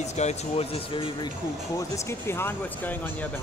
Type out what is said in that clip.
Go towards this very, very cool cause. Let's get behind what's going on here.